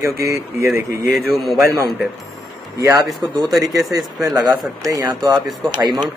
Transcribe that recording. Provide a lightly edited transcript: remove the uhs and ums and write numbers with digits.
क्योंकि ये देखिए, ये जो मोबाइल माउंट है ये आप इसको दो तरीके से इसमें लगा सकते हैं। या तो आप इसको हाई माउंट।